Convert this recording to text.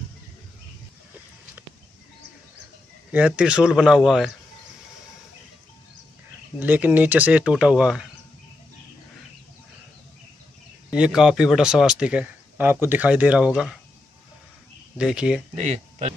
यह त्रिशूल बना हुआ है, लेकिन नीचे से टूटा हुआ है। ये काफ़ी बड़ा स्वास्तिक है, आपको दिखाई दे रहा होगा, देखिए।